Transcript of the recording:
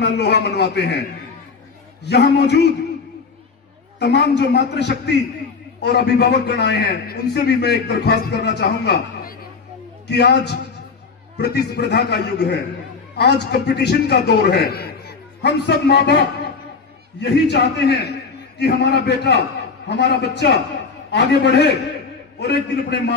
लोहा मनवाते हैं। यहां मौजूद तमाम जो मातृशक्ति और अभिभावक गण आए हैं, उनसे भी मैं एक दरख्वास्त करना चाहूंगा कि आज प्रतिस्पर्धा का युग है, आज कंपटीशन का दौर है। हम सब माँ बाप यही चाहते हैं कि हमारा बेटा, हमारा बच्चा आगे बढ़े और एक दिन अपने माँ।